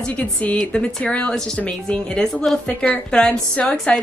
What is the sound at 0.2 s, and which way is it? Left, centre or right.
A woman's voice, left.